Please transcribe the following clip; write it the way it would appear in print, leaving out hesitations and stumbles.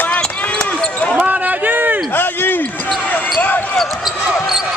Come on, Aggies! Aggies!